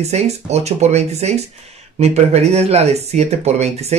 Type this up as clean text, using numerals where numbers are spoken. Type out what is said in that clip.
8x26. Mi preferida es la de 7x26.